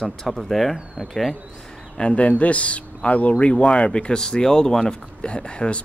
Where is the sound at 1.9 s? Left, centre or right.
Left.